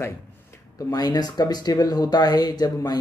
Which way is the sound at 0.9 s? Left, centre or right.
Left.